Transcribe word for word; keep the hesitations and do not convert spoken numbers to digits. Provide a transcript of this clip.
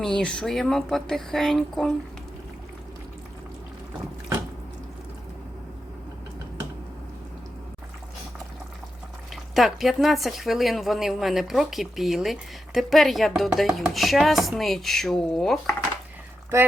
Мішуємо потихеньку. Так, п'ятнадцять хвилин вони в мене прокипіли. Тепер я додаю часничок.